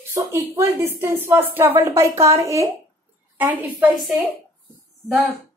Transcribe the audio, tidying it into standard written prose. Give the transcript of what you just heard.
So equal distance was travelled by car A, and if I say the